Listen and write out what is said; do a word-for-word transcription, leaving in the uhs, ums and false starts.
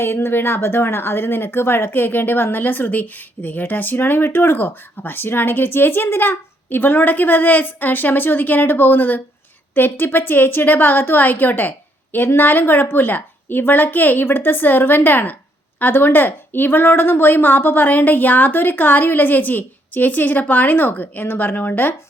എന്ന് വീണ അബദ്ധമാണ്, അതിന് നിനക്ക് വഴക്ക് കേൾക്കേണ്ടി വന്നല്ലോ ശ്രുതി. ഇത് കേട്ട് അശ്വിനാണെങ്കിൽ വിട്ടുകൊടുക്കോ? അപ്പം അശ്വിനാണെങ്കിൽ ചേച്ചി എന്തിനാ ഇവളോടൊക്കെ വെറുതെ ക്ഷമ ചോദിക്കാനായിട്ട് പോകുന്നത്? തെറ്റിപ്പ ചേച്ചിയുടെ ഭാഗത്തും ആയിക്കോട്ടെ, എന്നാലും കുഴപ്പമില്ല, ഇവളൊക്കെ ഇവിടുത്തെ സെർവന്റാണ്, അതുകൊണ്ട് ഇവളോടൊന്നും പോയി മാപ്പ് പറയേണ്ട യാതൊരു കാര്യമില്ല ചേച്ചി, ചേച്ചി ചേച്ചിയുടെ പണി നോക്ക് എന്ന് പറഞ്ഞുകൊണ്ട്.